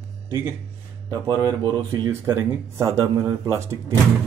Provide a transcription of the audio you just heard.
ठीक है। Tupperware Borosil use करेंगे, सादा मेरा प्लास्टिक 3 मिनट।